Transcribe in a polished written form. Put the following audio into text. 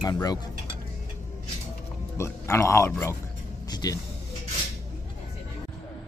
Mine broke. But I don't know how it broke. It just did.